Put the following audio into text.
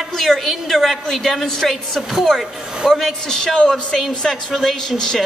Directly or indirectly demonstrates support or makes a show of same-sex relationships.